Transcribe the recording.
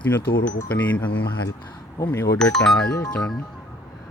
Tinuturo ko kaninang mahal. Oh, may order tayo. Diyan.